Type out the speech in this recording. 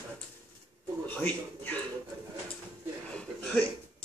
嘿，嘿。